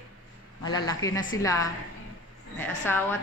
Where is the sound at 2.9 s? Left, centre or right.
Centre.